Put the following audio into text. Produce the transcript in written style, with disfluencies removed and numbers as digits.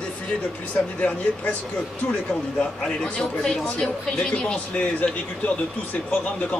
Défilé depuis samedi dernier presque tous les candidats à l'élection présidentielle. Mais que pensent les agriculteurs de tous ces programmes de campagne?